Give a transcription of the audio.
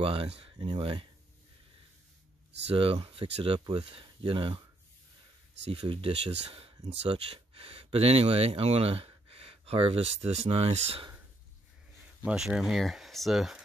Wise, anyway. So fix it up with, you know, seafood dishes and such. But anyway, I'm gonna harvest this nice mushroom here. So.